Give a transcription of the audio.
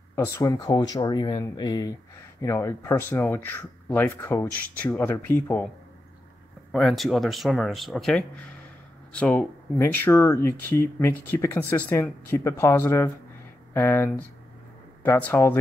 a swim coach or even a personal life coach to other people and to other swimmers. Okay, so make sure you keep it consistent, keep it positive, and that's how